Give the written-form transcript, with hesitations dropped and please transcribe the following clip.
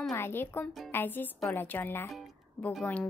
Alaykum, aziz bolajonlar. Bugun.